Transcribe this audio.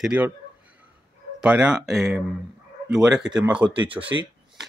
Exterior para lugares que estén bajo techo, ¿sí?